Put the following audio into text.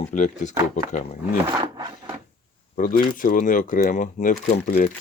Комплекті з ковпаками. Ні. Продаються вони окремо, не в комплекті.